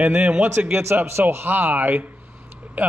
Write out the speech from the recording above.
And then once it gets up so high,